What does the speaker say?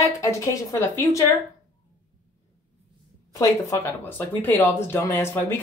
Education for the future. Played the fuck out of us. Like, we paid all this dumbass money. We